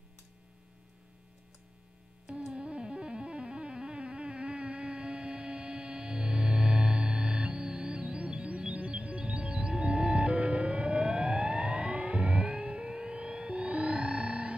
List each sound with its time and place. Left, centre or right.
2.5 s music: right